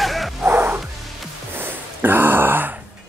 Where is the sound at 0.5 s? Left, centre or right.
Right.